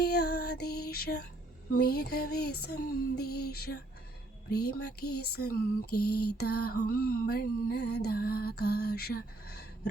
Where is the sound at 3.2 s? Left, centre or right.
Left.